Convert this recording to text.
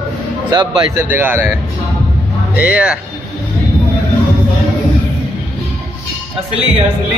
सब भाई सब दिखा रहे हैं। ये असली असली।